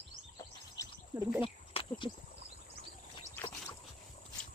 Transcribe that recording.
Nabigay no.